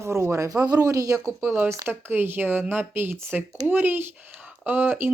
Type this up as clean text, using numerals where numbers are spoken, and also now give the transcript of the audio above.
Аврори. В Аврорі я купила ось такий напій цикорій. І